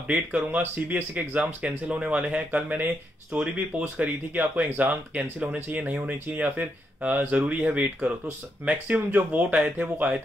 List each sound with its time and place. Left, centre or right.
0.1 s speech: right